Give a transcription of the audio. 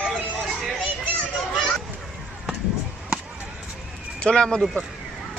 चलो अहमद ऊपर।